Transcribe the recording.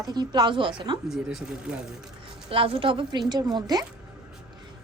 কি প্লাজো আছে না? জি, এটার সাথে প্লাজো। প্লাজোটা হবে প্রিন্টের মধ্যে।